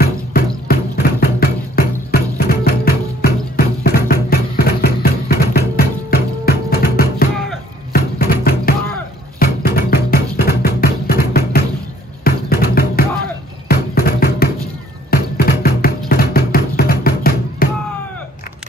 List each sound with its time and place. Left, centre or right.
0.0 s music: left